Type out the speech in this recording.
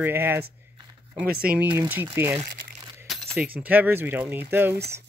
It has. I'm going to say medium cheap fan. Stakes and tethers, we don't need those.